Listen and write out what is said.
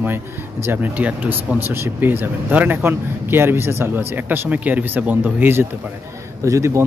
যে আপনি টিয়ার 2 স্পন্সরশিপ পেয়ে যাবেন। ধরেন এখন কেয়ার ভিসা চালু আছে, একটা সময় কেয়ার ভিসা বন্ধ হয়ে যেতে পারে। তো যদি বন্ধ